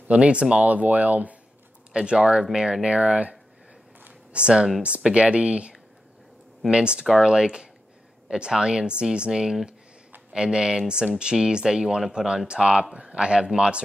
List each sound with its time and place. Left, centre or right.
0.1 s speech: right
1.9 s speech: right
2.9 s speech: right
12.6 s speech: centre
12.9 s speech: right